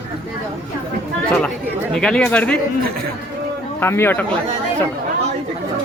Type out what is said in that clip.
चला, निघाली का गर्दी? हा, मी अटकला. चला.